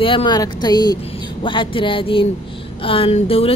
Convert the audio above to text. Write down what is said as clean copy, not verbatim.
Maaragtay, waxaad tiraahdiin aan dowlad.